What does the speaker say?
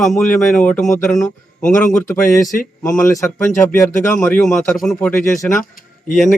అమూల్యమైన ఓటు ముద్రను ఉంగరం గుర్తుపై వేసి మమ్మల్ని సర్పంచ్ అభ్యర్థిగా మరియు మా తరపున పోటీ చేసిన ఈ ఎన్నిక.